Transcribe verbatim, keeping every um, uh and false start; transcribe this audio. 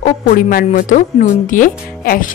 ও পরিমাণ মতো নুন দিয়ে একসাথে।